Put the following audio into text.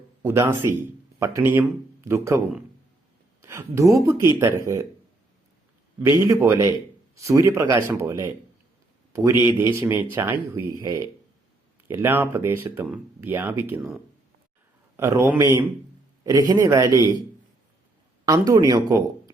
ഉദാസി പട്ടിണിയും ദുഃഖവും, ധൂപ് കി തരഹ് വെയിൽ പോലെ, സൂര്യപ്രകാശം പോലെ, പൂരേ ദേശമേ ചായ് ഹുയി ഹേ എല്ലാ പ്രദേശത്തും വ്യാപിക്കുന്നു. റോമേം രഹനെ വാലേ അന്തോണിയോ.